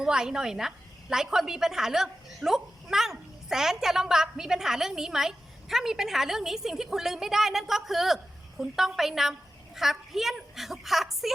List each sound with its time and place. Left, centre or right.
0.0 s a woman's voice: centre